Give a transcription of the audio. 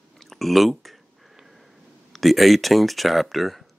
Luke, the 18th chapter,